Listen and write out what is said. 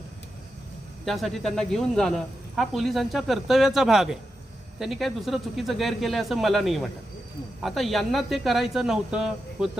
त्यासाठी त्यांना घेऊन जाणं हा पोलिसांच्या कर्तव्याचा भाग आहे. त्यांनी काय दुसरं चुकीचं गैर केलं असं मला नाही वाटत. आता यांना ते करायचं नव्हतं होतं.